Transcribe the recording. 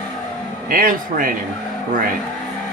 And it's raining. Great.